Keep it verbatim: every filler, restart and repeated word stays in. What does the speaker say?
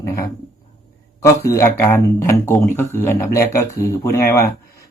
นะครับ ก็คืออาการดันโกงนี่ก็คืออันดับแรกก็คือพูดง่ายๆว่า